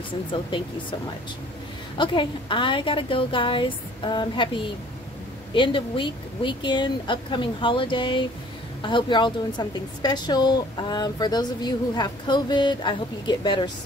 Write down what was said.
And so thank you so much. Okay, I gotta go, guys. Happy end of week, weekend, upcoming holiday. I hope you're all doing something special. For those of you who have COVID, I hope you get better.